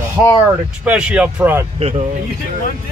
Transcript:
Hard, especially up front. And you hit one.